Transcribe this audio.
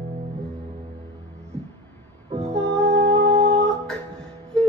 Walk.